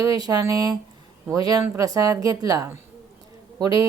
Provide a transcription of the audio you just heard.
प्रवेशाने भोजन प्रसाद घेतला. पुढे.